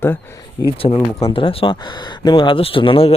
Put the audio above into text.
ಈ ಚಾನಲ್ ಮುಖಾಂತರ. ಸೊ ನಿಮಗೆ ಆದಷ್ಟು ನನಗೆ.